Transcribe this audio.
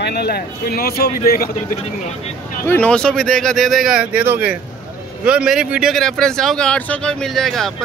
Final है, कोई 900 भी देगा तो दे दूंगा। कोई 900 भी देगा, दे देगा, दे दोगे। वो मेरी वीडियो के रेफरेंस आओगे 800 का भी मिल जाएगा।